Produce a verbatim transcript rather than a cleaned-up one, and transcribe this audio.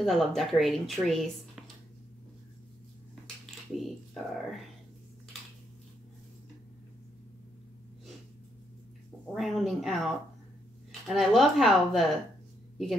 I love decorating trees. We are rounding out. And I love how the you can